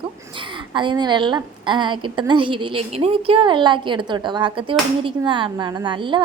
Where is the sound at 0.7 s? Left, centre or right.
Centre.